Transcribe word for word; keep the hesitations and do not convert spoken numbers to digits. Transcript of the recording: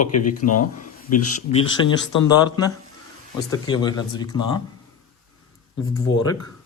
Вікно більш, більше, ніж стандартне. Ось такий вигляд з вікна. В дворик.